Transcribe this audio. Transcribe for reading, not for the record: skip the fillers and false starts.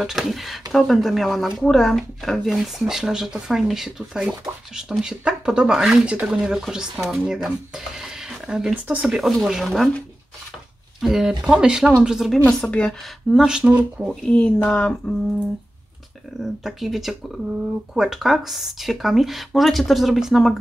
To będę miała na górę, więc myślę, że to fajnie się tutaj, chociaż to mi się tak podoba, a nigdzie tego nie wykorzystałam, nie wiem. Więc to sobie odłożymy. Pomyślałam, że zrobimy sobie na sznurku i na takich, wiecie, kółeczkach z ćwiekami. Możecie też zrobić na